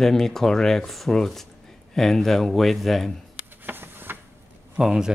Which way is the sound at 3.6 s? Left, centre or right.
Right.